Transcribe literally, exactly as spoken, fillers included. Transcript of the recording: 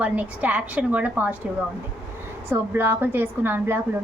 వాళ్ళ next action కూడా పాజిటివ్గా ఉంది. సో బ్లాకులు చేసుకున్న అన్బ్లాకులు.